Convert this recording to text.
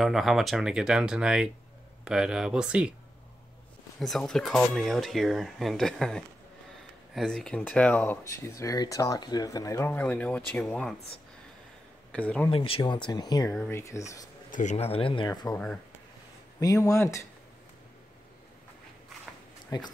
Don't know how much I'm going to get done tonight, but we'll see. Zelta called me out here, and as you can tell, she's very talkative, and I don't really know what she wants. Because I don't think she wants in here, because there's nothing in there for her. What do you want? I